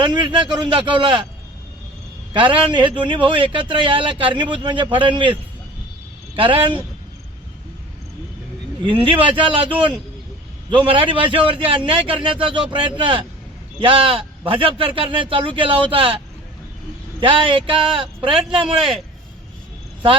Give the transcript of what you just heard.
फडणवीसनं करून दाखवला. कारण हे दोन्ही भाऊ एकत्र यायला कारणीभूत म्हणजे फडणवीस. कारण हिंदी भाषा लादून जो मराठी भाषेवरती अन्याय करण्याचा जो प्रयत्न या भाजप सरकारने चालू केला होता, त्या एका प्रयत्नामुळे.